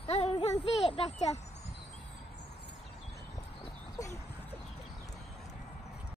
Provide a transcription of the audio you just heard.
So you can see it better.